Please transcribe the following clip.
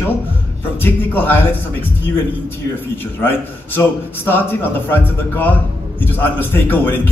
From technical highlights to some exterior and interior features, right? So starting on the front of the car, it was unmistakable when it